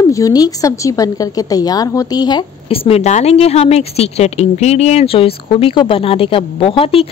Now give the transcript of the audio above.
Unique सब्जी बनकर के तैयार होती है। इसमें डालेंगे हम एक सीक्रेट इंग्रेडिएंट जो इस गोभी को बना देगा बहुत ही।